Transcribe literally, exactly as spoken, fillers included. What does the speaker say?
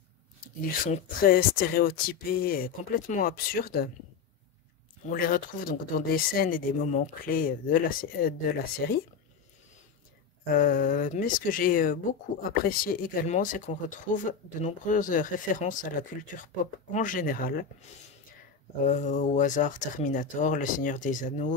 Ils sont très stéréotypés et complètement absurdes. On les retrouve donc dans des scènes et des moments clés de la, de la série. Euh, mais ce que j'ai beaucoup apprécié également, c'est qu'on retrouve de nombreuses références à la culture pop en général. Euh, au hasard Terminator, Le Seigneur des Anneaux,